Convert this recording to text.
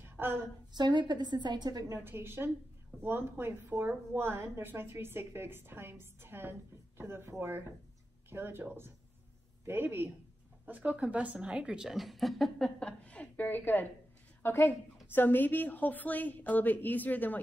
So I'm going to put this in scientific notation. 1.41, there's my 3 sig figs, times 10 to the 4 kilojoules. Baby, let's go combust some hydrogen. Very good. Okay, so maybe, hopefully, a little bit easier than what